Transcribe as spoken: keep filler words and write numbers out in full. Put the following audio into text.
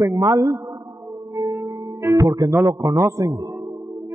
Mal porque no lo conocen.